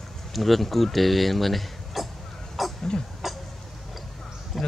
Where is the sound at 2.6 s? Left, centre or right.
Centre.